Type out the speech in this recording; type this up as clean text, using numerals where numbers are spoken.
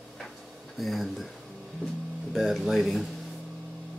And the bad lighting.